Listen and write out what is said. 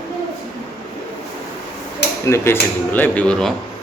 இந்த பேசேஜுக்குள்ளே இப்படி வரும்.